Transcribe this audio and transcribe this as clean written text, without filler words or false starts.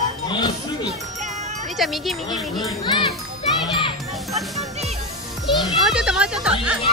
みーちゃん、右右右。もうちょっともうちょっと。